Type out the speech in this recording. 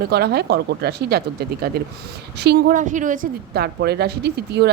করা হয় কর্কট রাশি জাতক জাতিকাদের। সিংহ রাশি রয়েছে তারপরের রাশিটি, তৃতীয়।